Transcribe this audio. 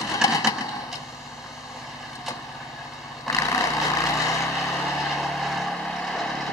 (no speech)